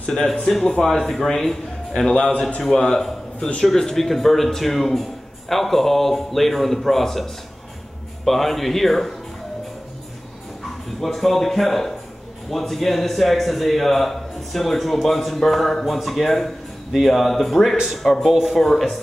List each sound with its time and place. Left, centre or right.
0.5 s a man's voice: centre
8.3 s speech: centre
11.0 s speech: centre
18.2 s speech: centre